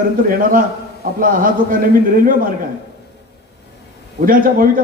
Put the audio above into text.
नंतर येणारा आपला हा जो काही नवीन रेल्वे मार्ग आहे, उद्याच्या भवितव्यात.